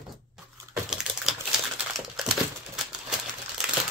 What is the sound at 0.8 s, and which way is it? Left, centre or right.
Typewriter, centre.